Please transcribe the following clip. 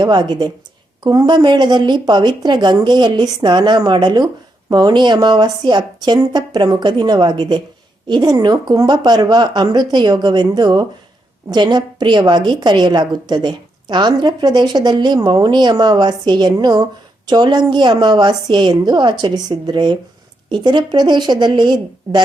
ವಾಗಿದೆ. ಕುಂಭಮೇಳದಲ್ಲಿ ಪವಿತ್ರ ಗಂಗೆಯಲ್ಲಿ ಸ್ನಾನ ಮಾಡಲು ಮೌನಿ ಅಮಾವಾಸ್ಯೆ ಅತ್ಯಂತ ಪ್ರಮುಖ ದಿನವಾಗಿದೆ. ಇದನ್ನು ಕುಂಭಪರ್ವ ಅಮೃತ ಯೋಗವೆಂದು ಜನಪ್ರಿಯವಾಗಿ ಕರೆಯಲಾಗುತ್ತದೆ. ಆಂಧ್ರ ಪ್ರದೇಶದಲ್ಲಿ ಮೌನಿ ಅಮಾವಾಸ್ಯೆಯನ್ನು ಚೋಲಂಗಿ ಅಮಾವಾಸ್ಯೆ ಎಂದು ಆಚರಿಸಿದರೆ, ಇತರ ಪ್ರದೇಶದಲ್ಲಿ.